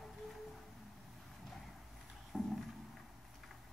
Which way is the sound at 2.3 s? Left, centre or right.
Left.